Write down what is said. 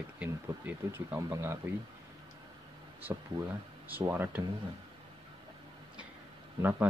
Input itu juga mempengaruhi sebuah suara dengungan. Kenapa?